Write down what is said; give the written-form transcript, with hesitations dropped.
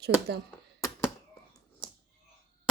చూద్దాం.